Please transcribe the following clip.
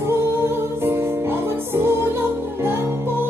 Bawat sulok ng